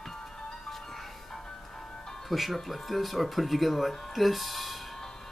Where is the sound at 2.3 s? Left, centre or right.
Centre.